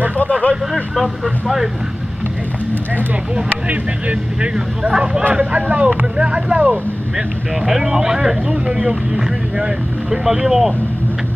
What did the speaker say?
Das war das heute nicht mehr mit uns beiden. Das macht mal mit Anlauf, mit mehr Anlauf. Na, hallo, ich komm so schon nicht auf die Geschwindigkeit. Bring mal lieber.